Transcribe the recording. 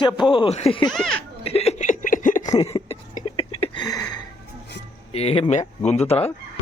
చెప్పు. ఏమే గుంజుతున్నా?